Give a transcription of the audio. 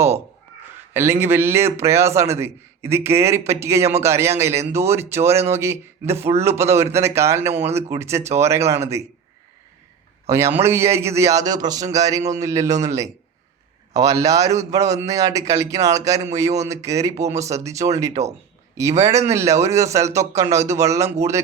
അല്ലെങ്കിൽ വലിയ പ്രയാസമാണിത്. ഇത് കയറി പറ്റിക്കഴിഞ്ഞാൽ നമുക്ക് അറിയാൻ കഴിയില്ല. എന്തോ ഒരു ചോര നോക്കി, ഇത് ഫുള്ള് ഇപ്പോൾ ഒരുത്തന്റെ കാലിന്റെ മുകളിൽ കുടിച്ച ചോരകളാണിത്. അപ്പോൾ നമ്മൾ വിചാരിക്കുന്നത് യാതൊരു പ്രശ്നം കാര്യങ്ങളൊന്നും ഇല്ലല്ലോ എന്നുള്ളേ. അപ്പോൾ എല്ലാവരും ഇവിടെ വന്ന് കാട്ടി കളിക്കുന്ന ആൾക്കാർ മുഴുവൻ ഒന്ന് കയറി പോകുമ്പോൾ ശ്രദ്ധിച്ചോണ്ടിട്ടോ. ഇവിടെ നിന്നില്ല, ഒരു സ്ഥലത്തൊക്കെ ഉണ്ടാവും ഇത് വെള്ളം കൂടുതൽ.